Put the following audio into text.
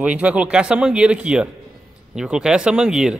A gente vai colocar essa mangueira aqui, ó. A gente vai colocar essa mangueira.